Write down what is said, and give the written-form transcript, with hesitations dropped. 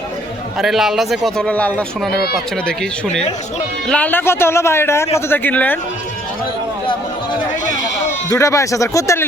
আরে লালটা যে কত হলো, লালটা শোনা নেবে পাচ্ছে না, দেখি শুনে। লালটা কত হলো ভাই? এটা কতটা কিনলেন? দুটা 22,000। কোথায়?